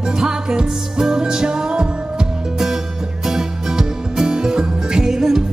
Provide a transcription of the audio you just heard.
Pockets full of chalk. On a pale.